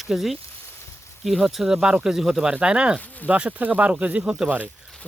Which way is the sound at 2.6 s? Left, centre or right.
Centre.